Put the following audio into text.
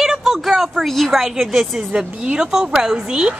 Beautiful girl for you right here. This is the beautiful Rosie.